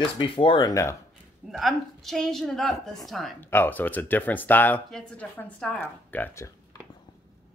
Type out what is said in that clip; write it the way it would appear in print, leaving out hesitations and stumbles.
This before or no? I'm changing it up this time. Oh, so it's a different style? Yeah, it's a different style. Gotcha.